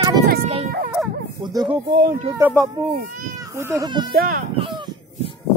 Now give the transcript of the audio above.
अभी फंस गई। वो देखो कौन छोटा बाबू, वो देखो गुड्डा।